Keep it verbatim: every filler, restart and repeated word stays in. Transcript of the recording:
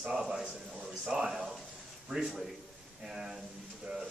Saw a bison or we saw an elk briefly, and the